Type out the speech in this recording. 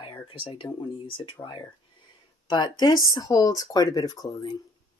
Because I don't want to use a dryer. But this holds quite a bit of clothing.